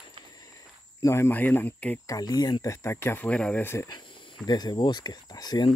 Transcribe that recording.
No se imaginan qué caliente está aquí afuera de ese bosque. Está haciendo.